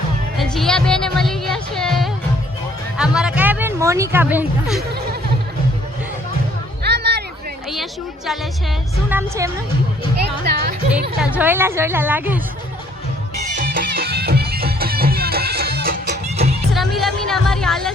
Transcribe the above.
જીયા બેને મળી ગયા છે. અમારા કયા બેન? મોનિકા બેન. અહીંયા શૂટ ચાલે છે. શું નામ છે એમનું? એકતા. એકતા. જોયેલા જોયેલા લાગે છે. રમી રમીને અમારી હાલત.